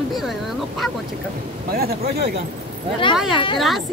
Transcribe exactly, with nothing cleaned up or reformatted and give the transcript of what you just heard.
Olvido, yo no pago, chicas. Gracias, aprovecho, oiga. Vaya, gracias.